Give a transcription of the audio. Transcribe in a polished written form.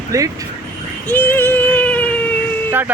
Complete. Tata.